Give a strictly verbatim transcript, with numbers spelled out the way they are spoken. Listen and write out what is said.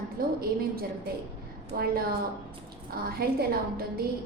మంత్లో ఏమేమి జరుగుతాయి, వాళ్ళ హెల్త్ ఎలా ఉంటుంది.